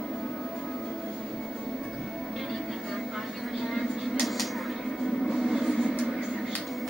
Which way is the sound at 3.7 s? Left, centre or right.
Centre.